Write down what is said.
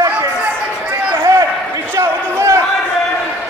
Take the head. Reach out with the left.